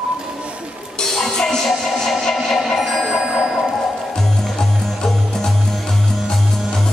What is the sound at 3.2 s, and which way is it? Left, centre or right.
Ding, right.